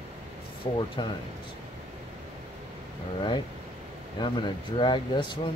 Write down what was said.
4 times. Alright, now I'm going to drag this one.